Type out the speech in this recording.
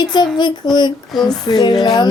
Це виклику.